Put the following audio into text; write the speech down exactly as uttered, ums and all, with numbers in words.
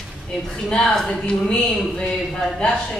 בחינה ודיונים וועדה.